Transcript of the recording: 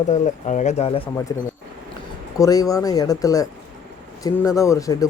தேவையில்ல, அழகாக ஜாலியாக சம்பாதிச்சிட்டு. குறைவான இடத்துல சின்னதாக ஒரு ஷெட்டு.